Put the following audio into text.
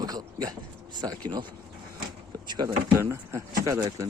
Bakalım gel. Sakin ol. Çıkar ayaklarını. Heh, çıkar ayaklarını.